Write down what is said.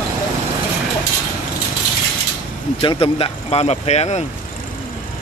អញ្ចឹងទៅដាក់បានមួយភាំងហ្នឹង។